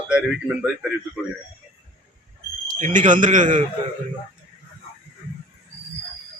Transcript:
அறிவிக்கும் என்பதை தெரிவித்துக் கொள்கிறேன். இன்னைக்கு வந்திருக்க.